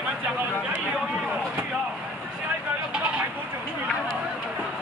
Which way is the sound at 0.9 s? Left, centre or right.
Centre.